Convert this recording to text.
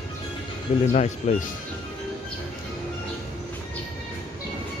Really nice place.